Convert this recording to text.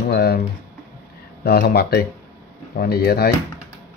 Đo thông mạch đi, các bạn đi dễ thấy.